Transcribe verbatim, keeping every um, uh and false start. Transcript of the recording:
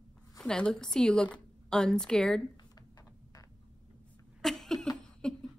Can I look see you look unscared?